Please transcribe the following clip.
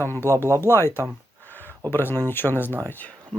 Там бла-бла-бла, і там образно нічого не знають.